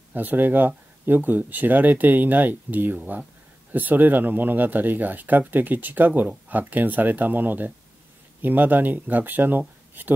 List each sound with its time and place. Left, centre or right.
0.1 s speech: right
3.0 s speech: centre
3.7 s speech: right